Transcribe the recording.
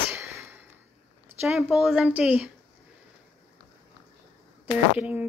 The giant bowl is empty. They're getting